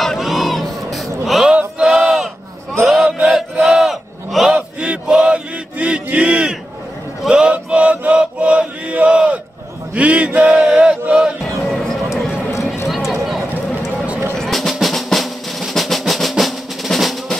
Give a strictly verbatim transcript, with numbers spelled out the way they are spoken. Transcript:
Αυτά τα μέτρα, αυτή η πολιτική των μονοπωλίων είναι εντολή.